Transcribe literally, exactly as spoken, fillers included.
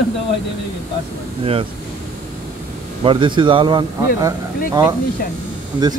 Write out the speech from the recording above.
Don't know why they make it password. Yes. But this is all one. Uh, Here, click uh, uh, technician. This.